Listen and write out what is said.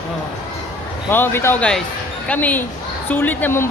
Oh. Mao bitaw guys. Kami sulit na mong.